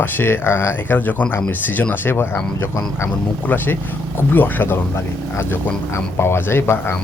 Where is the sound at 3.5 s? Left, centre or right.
Left.